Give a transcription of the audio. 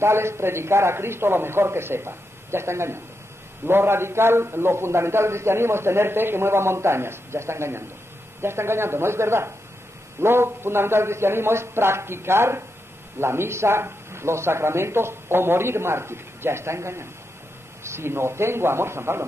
Es predicar a Cristo lo mejor que sepa. Ya está engañando. Lo radical, lo fundamental del cristianismo es tener fe que mueva montañas. Ya está engañando. Ya está engañando, no es verdad. Lo fundamental del cristianismo es practicar la misa, los sacramentos o morir mártir. Ya está engañando. Si no tengo amor, San Pablo.